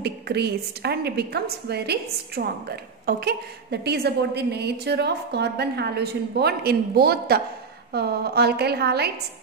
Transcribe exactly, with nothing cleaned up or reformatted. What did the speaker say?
Decreased and it becomes very stronger. Okay, that is about the nature of carbon halogen bond in both uh, alkyl halides.